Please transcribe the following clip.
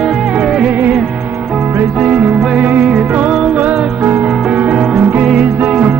Praising the way it all works and gazing.